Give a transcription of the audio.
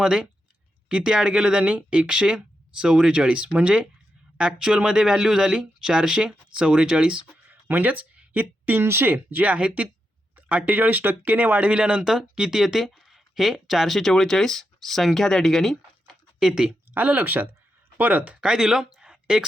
मध्ये किती ॲड केलं त्यांनी? 144. म्हणजे ॲक्च्युअलमध्ये व्हॅल्यू झाली 444. म्हणजेच ही 300 जी आहे ती 48 टक्केने वाढविल्यानंतर किती येते? हे 444 संख्या त्या ठिकाणी येते. आलं लक्षात? परत काय दिलं? एक.